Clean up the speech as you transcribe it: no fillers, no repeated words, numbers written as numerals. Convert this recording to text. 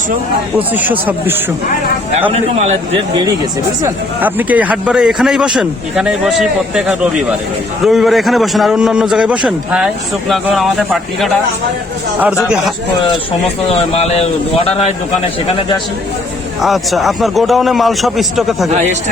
2500, 2600। এখন একটু মালের রেট বেড়ে গেছে, বুঝছেন? আপনি কি এই হাটবারে এখানেই বসেন? এখানেই বসি প্রত্যেক রবিবারে। রবিবারে এখানে বসেন, আর অন্যান্য জায়গায় বসেন? হ্যাঁ, শুকনাগর আমাদের পাটকিঘাটা। আর যদি সমস্ত মালের অর্ডার হয় দোকানে, সেখানে দিয়ে আসি। আচ্ছা, আপনার গোডাউনে মাল সব স্টকে থাকে? হ্যাঁ।